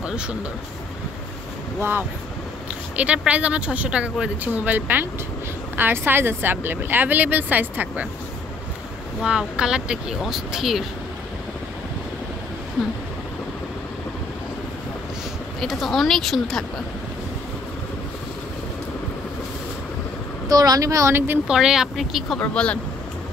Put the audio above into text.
কত সুন্দর, ওয়াও। এটার প্রাইস আমরা 600 টাকা করে দিচ্ছি, মোবাইল প্যান্ট। আর সাইজ আছে available, available size থাকবে। ওয়াও, কালারটা কি অস্থির। এটা তো অনেক সুন্দর থাকবে। তো রনি ভাই, অনেকদিন পরে আপনার কি খবর বলেন?